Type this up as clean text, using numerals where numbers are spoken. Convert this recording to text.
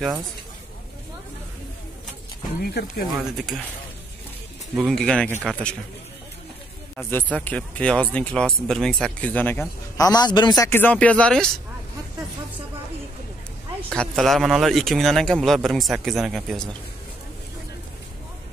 Piyoz. Bugun kirib keldi. Dediki. Bugun kelgan ekan kartoshka. Aziz do'stlar, piyozning kilosi 1800 dan ekan. Hammasi 1800 dan piyozlaringiz? Katta sabsababi 2000. Kattalar mana ular 2000 dan ekan, bular 1800 dan ekan piyozlar.